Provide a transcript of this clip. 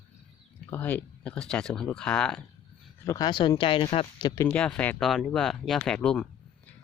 ก็ให้แล้วก็จัดส่งให้ลูกค้า ถ้าลูกค้าสนใจนะครับ จะเป็นหญ้าแฝกดอนหรือว่าหญ้าแฝกลุ่ม